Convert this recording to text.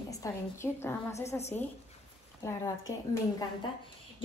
Está bien cute, nada más es así. La verdad que me encanta.